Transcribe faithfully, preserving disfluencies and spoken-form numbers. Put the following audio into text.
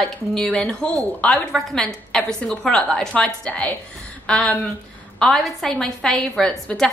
Like new in haul. I would recommend every single product that I tried today. Um, I would say my favourites were definitely